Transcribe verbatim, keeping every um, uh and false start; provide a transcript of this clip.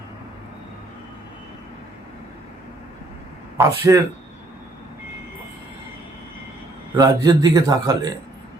পাশের রাজ্যের দিকে তাকালে।